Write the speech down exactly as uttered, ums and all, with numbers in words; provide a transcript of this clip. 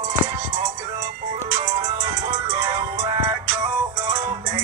Smoke it up on the low, on the low. Where I go, go.